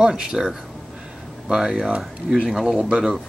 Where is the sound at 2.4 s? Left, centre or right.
Centre.